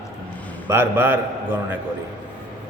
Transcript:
বারবার গণনা করে।